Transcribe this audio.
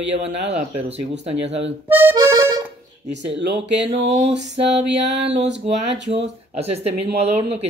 Lleva nada, pero si gustan ya saben. Dice, lo que no sabían los guachos. Hace este mismo adorno que